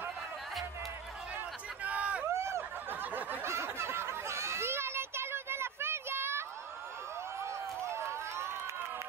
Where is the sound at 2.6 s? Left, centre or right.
Right.